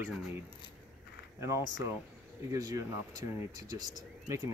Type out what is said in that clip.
In need. And also, it gives you an opportunity to just make an